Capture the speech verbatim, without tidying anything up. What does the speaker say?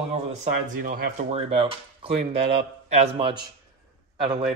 Over the sides, you don't have to worry about cleaning that up as much at a later.